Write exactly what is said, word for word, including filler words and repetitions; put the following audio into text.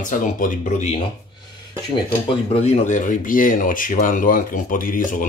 Avanzato un po' di brodino, ci metto un po' di brodino del ripieno, ci mando anche un po' di riso con.